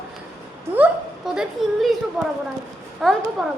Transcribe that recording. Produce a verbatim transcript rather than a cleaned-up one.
তুই তোদেরকে ইংলিশও পড়াবো না, অঙ্ক পড়াবো।